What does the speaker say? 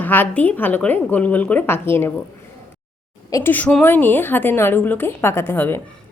হাত দিয়ে ভালো করে গোল গোল করে পাকিয়ে নেব। একটু সময় নিয়ে হাতের নাড়ুগুলোকে পাকাতে হবে।